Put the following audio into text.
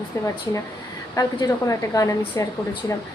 বুঝতে পারছি না। কালকে যেরকম একটা গান আমি শেয়ার করেছিলাম।